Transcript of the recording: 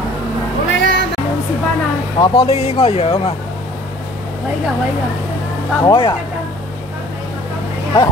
冇嚟啦，冇事翻啊！啊，不過呢個應該係養啊。位㗎位㗎。海啊！喺。